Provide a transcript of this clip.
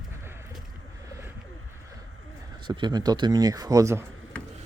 Sypiemy to tym i niech wchodzą.